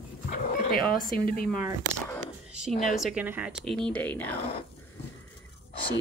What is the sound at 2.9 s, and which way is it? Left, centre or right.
Speech, centre.